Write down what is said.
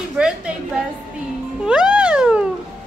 Birthday, bestie! Woo!